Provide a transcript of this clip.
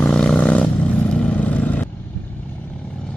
(no speech)